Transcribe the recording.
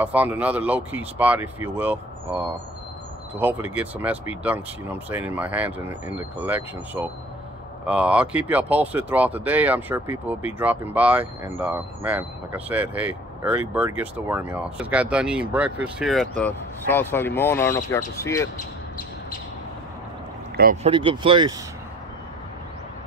I found another low-key spot, if you will, to hopefully get some SB Dunks, you know what I'm saying, in my hands and in the collection. So I'll keep y'all posted throughout the day. I'm sure people will be dropping by. And man, like I said, hey, early bird gets the worm, y'all. Just got done eating breakfast here at the Salsa Limon. I don't know if y'all can see it. A pretty good place.